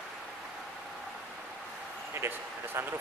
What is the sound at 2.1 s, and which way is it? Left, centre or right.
Speech, right.